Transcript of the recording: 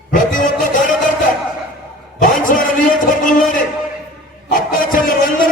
ప్రతి ఒక్క కార్యకర్త బాన్సువాడ నియోజకవర్గంలోని అక్కా చెల్లెలందరూ.